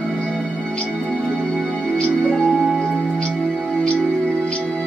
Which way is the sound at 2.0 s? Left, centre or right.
Centre.